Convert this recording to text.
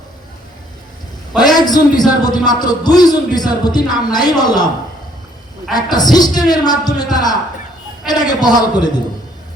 কয়েকজন বিচারপতি, মাত্র দুইজন বিচারপতি, নাম নাই বললাম, একটা সিস্টেমের মাধ্যমে তারা এটাকে বহাল করে দিল।